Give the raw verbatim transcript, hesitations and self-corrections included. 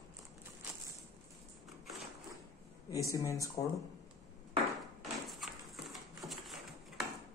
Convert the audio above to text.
A C mains cord.